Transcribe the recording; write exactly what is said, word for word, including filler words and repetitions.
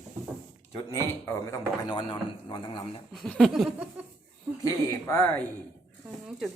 จุดนี้เออไม่ต้องบอกให้นอนนอนนอนทั้งลำแล้ว ที่ไป อืมจุด